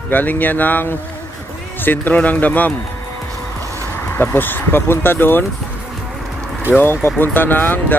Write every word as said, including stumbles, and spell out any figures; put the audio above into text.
Galing yan ng sentro ng Dammam. Tapos papunta doon, yung papunta ng